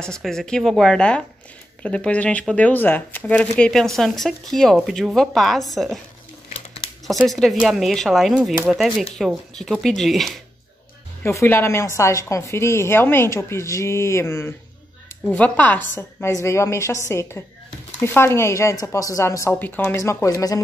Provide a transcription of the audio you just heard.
Essas coisas aqui, vou guardar pra depois a gente poder usar. Agora eu fiquei pensando que isso aqui, ó, eu pedi uva passa. Só se eu escrevi ameixa lá e não vi. Vou até ver o que que eu pedi. Eu fui lá na mensagem conferir, realmente eu pedi uva passa, mas veio ameixa seca. Me falem aí, gente, se eu posso usar no salpicão a mesma coisa, mas é muito